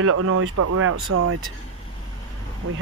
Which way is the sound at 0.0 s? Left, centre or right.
Right.